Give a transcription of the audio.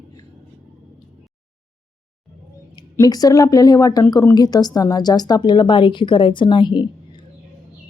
मिक्सरला आपल्याला हे वाटण करून घेत असताना जास्त आपल्याला बारीकही करायचं नाही.